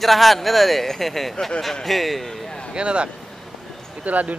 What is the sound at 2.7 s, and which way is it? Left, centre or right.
Speech, right.